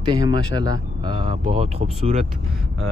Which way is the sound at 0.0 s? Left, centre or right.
Centre.